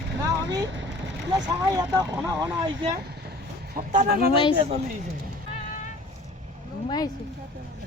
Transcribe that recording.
না আমি সবাই এত ঘন ঘন হয়েছে, সপ্তাহটা না চলিছে। ঘুমাইছে।